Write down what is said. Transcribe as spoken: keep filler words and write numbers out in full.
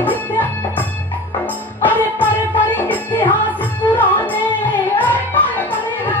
अरे पढ़ पढ़ इतिहास पुराने, अरे पढ़ पढ़।